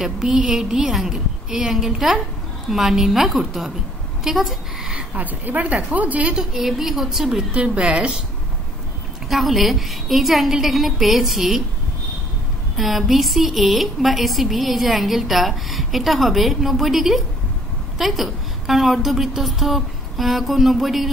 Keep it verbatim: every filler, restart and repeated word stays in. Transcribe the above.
BAD angle, এই অ্যাঙ্গেলটার মান নির্ণয় করতে হবে, ঠিক আছে? আচ্ছা, এবার দেখো, যেহেতু এবি হচ্ছে বৃত্তের ব্যাস, তাহলে এই যে অ্যাঙ্গেলটা এখানে পেয়েছি বিসিএ বা এসিবি, এই যে অ্যাঙ্গেলটা, এটা হবে নব্বই ডিগ্রি, তাই তো? কারণ অর্ধবৃত্তস্থ কোণ নব্বই ডিগ্রি।